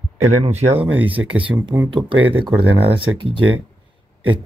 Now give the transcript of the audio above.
El enunciado me dice que si un punto P de coordenadas XY